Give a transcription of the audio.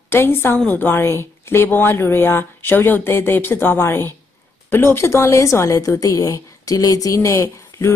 တိမ်းစောင်းလို့သွားတယ်။လှေပေါ်ကလူတွေကရုတ်ရုတ်သဲသဲဖြစ်သွားပါတယ်။ဘယ်လိုဖြစ်သွားလဲဆိုတာလည်းသူသိတယ်။ဒီလှေကြီးနဲ့လူ